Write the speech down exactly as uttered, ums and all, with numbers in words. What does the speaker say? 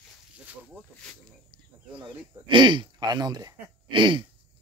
Es por gusto, porque me, me quedó una gripe. Ah, no, hombre.